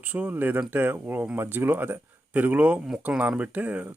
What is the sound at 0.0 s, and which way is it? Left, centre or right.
Speech, right.